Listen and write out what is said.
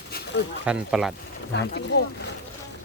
ท่านปลัดนะครับ